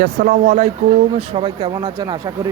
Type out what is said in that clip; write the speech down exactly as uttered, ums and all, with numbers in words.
আসসালামু আলাইকুম, সবাই কেমন আছেন? আশা করি।